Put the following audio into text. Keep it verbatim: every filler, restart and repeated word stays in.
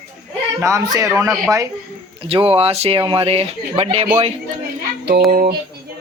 નામ છે રોનકભાઈ. જો આ છે અમારે બર્થડે બોય. તો.